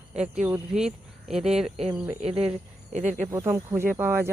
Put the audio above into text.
একটি উদ্ভিদ। এদেরকে প্রথম খুঁজে পাওয়া যায়।